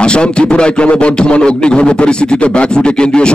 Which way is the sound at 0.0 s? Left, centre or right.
Left.